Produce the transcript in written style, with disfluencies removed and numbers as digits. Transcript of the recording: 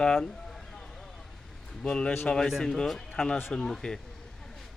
বললে সবাই চিনব, থানার সম্মুখে।